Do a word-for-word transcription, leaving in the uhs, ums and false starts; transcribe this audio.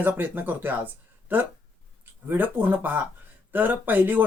प्रयत्न करतोय आज. तर व्हिडिओ पूर्ण पहा. तर पहिली गोष्ट.